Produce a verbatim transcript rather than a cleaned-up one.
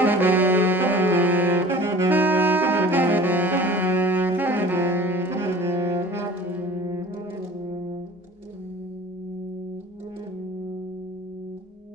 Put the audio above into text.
(no speech)